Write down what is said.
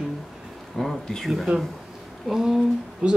哦，tissue 来。哦。不是。